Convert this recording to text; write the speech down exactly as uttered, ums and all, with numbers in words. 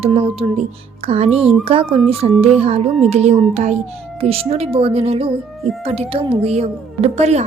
అర్థమవుతుంది. కానీ ఇంకా కొన్ని సందేహాలు మిగిలి ఉంటాయి. కృష్ణుడి బోధనలు ఇప్పటితో ముగియవు. తదుపరి.